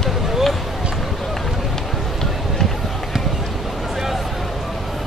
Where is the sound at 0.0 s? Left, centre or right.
Centre.